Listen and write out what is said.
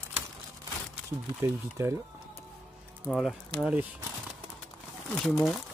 Petite bouteille Vittel. Voilà, allez. J'ai mon